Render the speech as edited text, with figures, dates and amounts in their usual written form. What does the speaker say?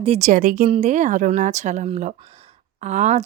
అది జరిగిందే అరుణాచలంలో. ఆ.